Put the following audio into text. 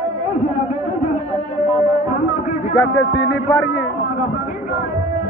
Diggante Siny Bargny.